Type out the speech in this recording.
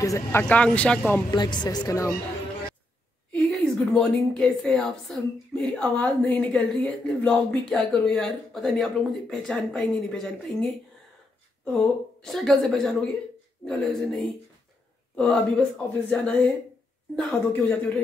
जैसे आकांक्षा कॉम्प्लेक्स है इसका नाम। Hey guys, good morning, कैसे हैं आप सब? मेरी आवाज़ नहीं निकल रही है, व्लॉग भी क्या करूँ यार, पता नहीं आप लोग मुझे पहचान पाएंगे नहीं पहचान पाएंगे, तो शक्ल से पहचानोगे, गले से नहीं। तो अभी बस ऑफिस जाना है, नहा धो के हो जाती हूँ।